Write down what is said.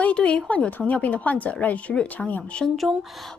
所以，对于患有糖尿病的患者，在日常养生中，